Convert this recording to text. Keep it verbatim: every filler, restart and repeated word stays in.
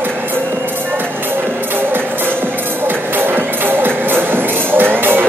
(no speech)